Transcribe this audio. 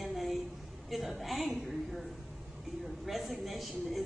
In a bit of anger, your resignation.